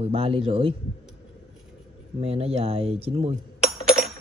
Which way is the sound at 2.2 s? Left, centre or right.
Right.